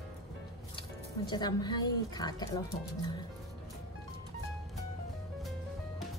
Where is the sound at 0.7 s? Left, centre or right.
Centre.